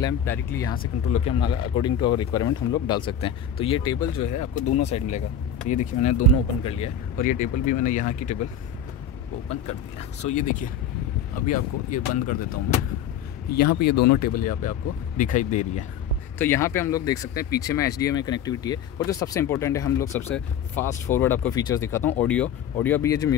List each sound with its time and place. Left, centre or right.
0.0 s speech: centre
4.2 s speech: left
4.8 s speech: centre
10.3 s speech: left
13.6 s speech: left
16.3 s speech: centre